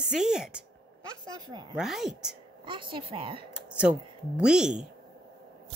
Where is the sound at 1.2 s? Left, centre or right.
Centre.